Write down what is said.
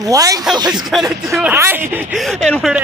What? I was going to do it. Inward.